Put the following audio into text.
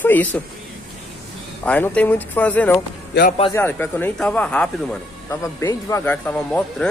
Foi isso. Aí não tem muito o que fazer, não. E rapaziada, pior que eu nem tava rápido, mano. Tava bem devagar, que tava mó trânsito.